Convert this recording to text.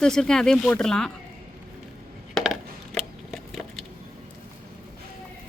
வச்சுருக்கேன், அதையும் போட்டுடலாம்.